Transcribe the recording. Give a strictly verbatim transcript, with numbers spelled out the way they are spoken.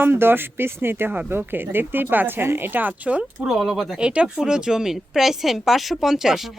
দশ পিস নিতে হবে। ওকে, দেখতেই পাচ্ছেন এটা আঁচল, পুরো অল ওভার দেখেন, এটা পুরো জমিন। প্রাইস সেম পাঁচশো পঞ্চাশ।